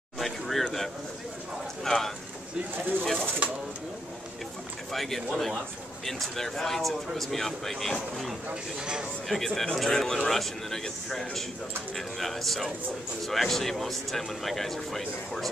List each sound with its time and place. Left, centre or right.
0.2 s a sound: centre
1.9 s speech: centre
3.4 s speech: right
4.9 s speech: centre
8.7 s speech: centre
9.3 s a man's voice: centre